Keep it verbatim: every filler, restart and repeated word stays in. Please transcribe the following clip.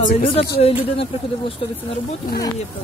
Але люда, людина приходить влаштовуватися на роботу, в неї є.